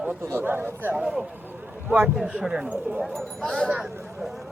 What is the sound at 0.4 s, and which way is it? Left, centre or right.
Speech, right.